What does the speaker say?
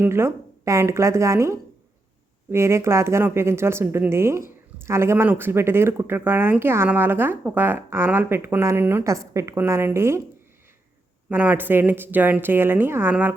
దీంట్లో pant cloth కానీ వేరే క్లాత్ కానీ ఉపయోగించవలసి ఉంటుంది. అలాగే మనం ఉక్సులు పెట్టే దగ్గర కుట్టుకోవడానికి ఆనవాలుగా ఒక ఆనవాలు పెట్టుకున్నాను, నేను టస్క్ పెట్టుకున్నానండి. మనం అటు సైడ్ నుంచి జాయింట్ చేయాలని ఆనవాలు.